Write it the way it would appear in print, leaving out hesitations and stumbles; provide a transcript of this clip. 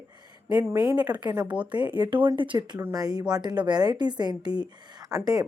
నేను మెయిన్ ఎక్కడికైనా పోతే ఎటువంటి చెట్లు ఉన్నాయి, వాటిల్లో వెరైటీస్ ఏంటి అంటే.